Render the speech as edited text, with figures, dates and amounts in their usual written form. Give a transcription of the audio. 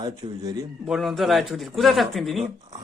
রায়চৌধুরী। বনলতা রায়চৌধুরী। কোথায় থাকতেন তিনি?